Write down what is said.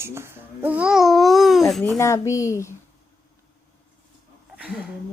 แบบนี้หน้าบี้